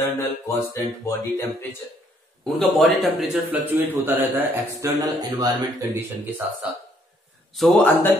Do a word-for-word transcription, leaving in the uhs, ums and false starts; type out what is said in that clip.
Constant body temperature. उनका body temperature fluctuate होता रहता है external environment condition के साथ साथ। सो, वो अंदर।